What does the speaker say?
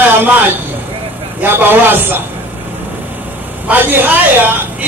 Ya maji ya BAWASA. Maji haya.